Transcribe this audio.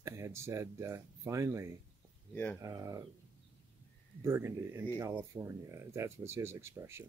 Had said, finally, Burgundy in California. That was his expression.